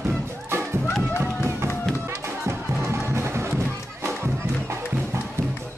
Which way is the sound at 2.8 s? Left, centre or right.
Right.